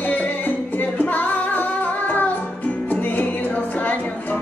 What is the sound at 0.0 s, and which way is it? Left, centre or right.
Music, left.